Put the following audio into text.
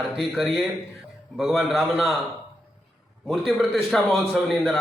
આરતી કરીએ. ભગવાન રામના મૂર્તિ પ્રતિષ્ઠા મહોત્સવની અંદર.